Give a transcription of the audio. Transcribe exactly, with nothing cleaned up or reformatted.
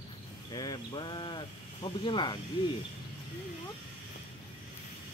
Hebat. Mau bikin lagi? Iya.